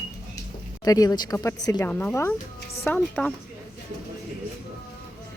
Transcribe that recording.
Тарілочка порцелянова Санта.